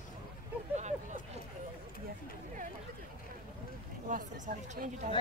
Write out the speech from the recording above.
Yeah. Change your.